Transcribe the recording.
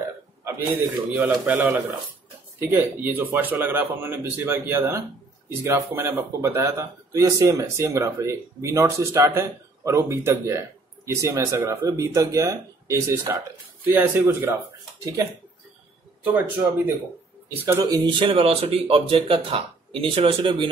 अब ये देख लो, ये वाला पहला वाला ग्राफ, ठीक है, ये जो फर्स्ट वाला ग्राफ हमने पिछली बार किया था ना, इस ग्राफ को मैंने आपको बताया था, तो ये सेम है, सेम ग्राफ है, ये we not से स्टार्ट है और वो बी तक गया है, ये सेम ऐसा ग्राफ है, बी तक गया है, ए से स्टार्ट है, तो ये ऐसे कुछ ग्राफ है, ठीक है। तो बच्चों अभी देखो, इसका जो initial velocity object का था, initial velocity we